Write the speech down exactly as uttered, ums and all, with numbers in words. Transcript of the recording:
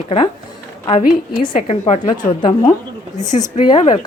ఇక్కడ. అవి ఈ సెకండ్ పార్ట్లో చూద్దాము. This is Priya, welcome.